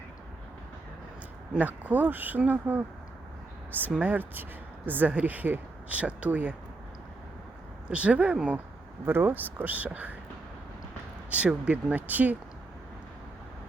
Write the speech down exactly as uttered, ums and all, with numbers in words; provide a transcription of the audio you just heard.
На кожного смерть за гріхи чатує. Живемо в розкошах чи в бідноті.